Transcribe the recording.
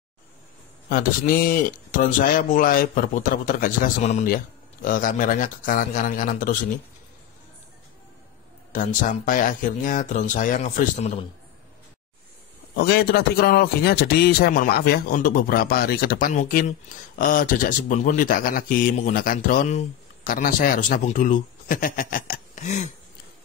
Nah, di sini drone saya mulai berputar-putar gak jelas teman-teman ya. Kameranya ke kanan kanan kanan terus ini. Dan sampai akhirnya drone saya nge-freeze teman-teman. Oke, itu tadi kronologinya. Jadi saya mohon maaf ya, untuk beberapa hari ke depan mungkin Jejak Si Bonbon tidak akan lagi menggunakan drone karena saya harus nabung dulu.